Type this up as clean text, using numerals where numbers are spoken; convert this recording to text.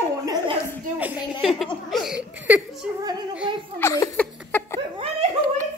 Want nothing else to do with me now. She's running away from me. Quit running away.